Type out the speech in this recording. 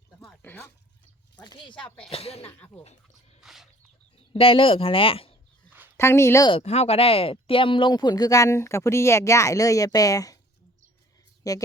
ຮອดเนาะ วันที่ 28 เดือนหน้าพู้น ได้เลิกหั้นแหละ ทางนี้เลิก เฮาก็ได้เตรียมลงพุ้นคือกัน ก็พอดีแยกย้ายเลยยายแปร